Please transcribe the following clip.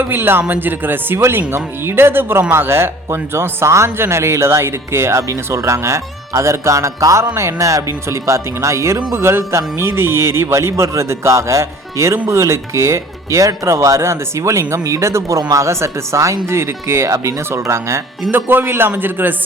கோவிலில் அமைஞ்சிருக்கிற சிவலிங்கம் இடதுபுறமாக கொஞ்சம் சாஞ்ச நிலையில தான் இருக்கு அப்படின்னு சொல்றாங்க. அதற்கான காரணம் என்ன அப்படின்னு சொல்லி பார்த்தீங்கன்னா, எறும்புகள் தன் மீது ஏறி வழிபடுறதுக்காக எறும்புகளுக்கு ஏற்றவாறு அந்த சிவலிங்கம் இடதுபுறமாக சற்று சாய்ஞ்சு இருக்கு அப்படின்னு சொல்றாங்க. இந்த கோவிலில் அமைஞ்சிருக்கிற